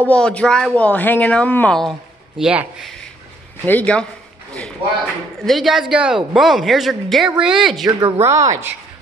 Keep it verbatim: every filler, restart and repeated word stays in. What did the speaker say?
Wall, drywall, hanging them all. Yeah. There you go. There you guys go. Boom. Here's your garage, your garage.